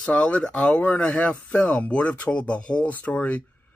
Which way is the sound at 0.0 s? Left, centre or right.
Centre.